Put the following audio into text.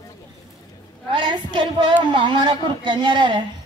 Lawrence Kerubo Mong'ora korwa Kenyerere.